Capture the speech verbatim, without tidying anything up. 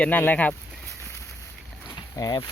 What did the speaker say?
นั่นแหละครับ แหม